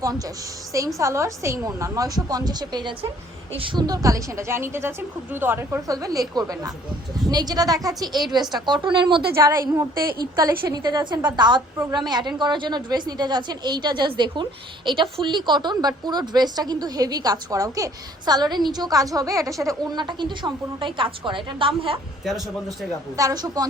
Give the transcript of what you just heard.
50, same salwar, same ওড়না, 950-এ পেয়ে যাচ্ছেন এই সুন্দর কালেকশনটা। যা নিতে যাচ্ছেন খুব দ্রুত অর্ডার করে ফেলবেন, লেট করবেন না। নেক্সট যেটা দেখাচ্ছি এই ড্রেসটা কটনের মধ্যে। যারা এই মুহূর্তে ঈদ কালেকশন নিতে যাচ্ছেন বা দাওয়াত প্রোগ্রামে অ্যাটেন্ড করার জন্য ড্রেস নিতে যাচ্ছেন, এইটা জাস্ট দেখুন। এটা fully cotton, but পুরো ড্রেসটা কিন্তু হেভি কাজ করা। ওকে, সালোয়ারের নিচেও কাজ হবে, এটার সাথে ওড়নাটা কিন্তু সম্পূর্ণটাই কাজ করা। এটার দাম হ্যাঁ? 1350 টাকা আপু। 1350।